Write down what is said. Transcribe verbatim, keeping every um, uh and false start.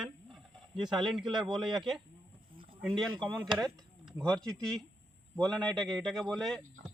যে silent killer বলে ইয়াকে, ইন্ডিয়ান কমন ক্যারেত, ঘরচিতি বলে না এটাকে, এটাকে বলে।